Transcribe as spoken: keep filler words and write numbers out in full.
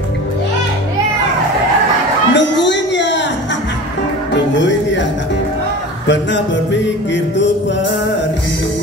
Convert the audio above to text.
Nungguin ya. Tungguin ya. Pernah berpikir tuh pergi.